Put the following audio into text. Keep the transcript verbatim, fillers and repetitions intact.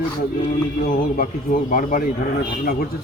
যৌন নিগ্রহ হোক বা কিছু হোক, বারবার এই ধরনের ঘটনা ঘটছে।